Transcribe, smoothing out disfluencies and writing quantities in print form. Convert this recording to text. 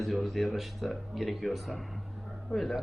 Yazıyoruz eğer reçete gerekiyorsa. Öyle.